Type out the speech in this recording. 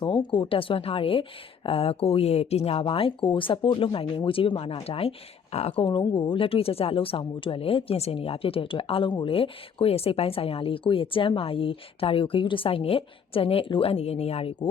ကိုတတ်စွမ်းထားတဲ့ကိုယ့်ရဲ့ပညာပိုင်းကို support လုပ်နိုင်တဲ့ငွေကြေးပမာဏအတိုင်းအကုန်လုံးကိုလက်တွေ့ကျကျလုပ်ဆောင်မှုအတွက်လည်းပြင်ဆင်နေတာဖြစ်တဲ့အတွက်အားလုံးကိုလည်းကိုယ့်ရဲ့စိတ်ပိုင်းဆိုင်ရာလေးကိုယ့်ရဲ့ကျန်းမာရေးဒါတွေကိုဂရုတစိုက်နဲ့ကျန်တဲ့လိုအပ်နေတဲ့နေရာတွေကို။